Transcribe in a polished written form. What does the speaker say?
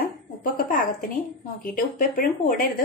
ഉപ്പൊക്കെ പാകത്തിന് നോക്കിയിട്ട്, ഉപ്പ് എപ്പോഴും കൂടരുത്.